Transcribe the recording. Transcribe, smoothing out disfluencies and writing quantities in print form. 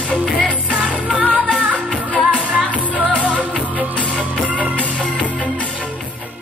Desarmada la razón.